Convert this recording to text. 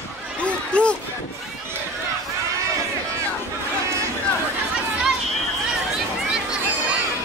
Tuk, tuk.